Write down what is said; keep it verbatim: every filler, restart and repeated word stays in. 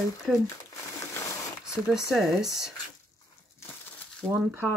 Open. So this is one part.